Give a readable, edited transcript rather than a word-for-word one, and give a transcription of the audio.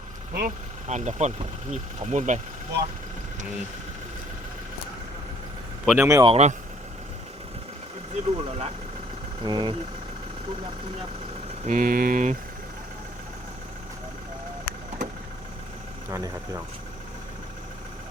หืม ผ่านจากคนมีข้อมูลไป บ่ ผลยังไม่ออกเนาะ ที่รู้แล้วล่ะ อืม ตุ้มยับตุ้มยับ อืมอันนี้ครับพี่น้อง